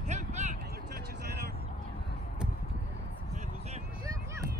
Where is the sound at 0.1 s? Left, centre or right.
Right.